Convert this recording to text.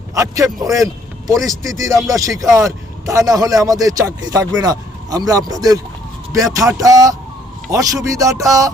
আক্ষেপ করেন, পরিস্থিতির আমরা শিকার, তা না হলে আমাদের চাকরি থাকবে না। আমরা আপনাদের ব্যথাটা, অসুবিধাটা।